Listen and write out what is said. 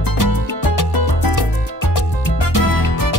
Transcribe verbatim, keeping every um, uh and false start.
(no speech)